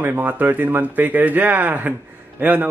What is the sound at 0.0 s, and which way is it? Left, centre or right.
A man's voice, right.